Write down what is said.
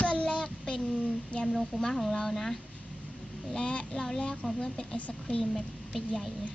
พื่อนแรกเป็นยำโลคุมะของเรานะ และเราแรกของเพื่อนเป็นไอศครีมแบบเป็นใหญ่นะ